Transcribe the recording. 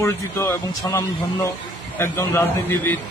পরিচিত এবং স্বনামধন্য একজন রাজনীতিবিদ।